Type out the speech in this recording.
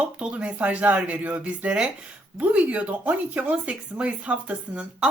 Dolu mesajlar veriyor bizlere. Bu videoda 12-18 Mayıs haftasının